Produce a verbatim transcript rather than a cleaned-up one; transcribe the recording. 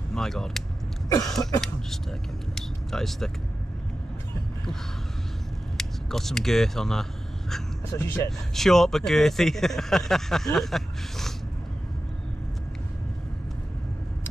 My God. Just uh, give me this. That is thick. It's got some girth on that. That's what she said. Short but girthy.